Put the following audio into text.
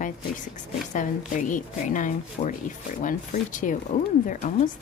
36, 37, 38, 39, 40, 41, 42. Oh, they're almost